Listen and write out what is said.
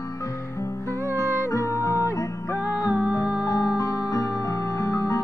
I know you're gone.